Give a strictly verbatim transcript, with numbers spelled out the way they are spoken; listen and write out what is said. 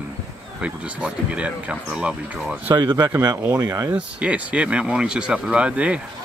People just like to get out and come for a lovely drive. So you're the back of Mount Warning, are you? Yes, yeah, Mount Warning's just up the road there.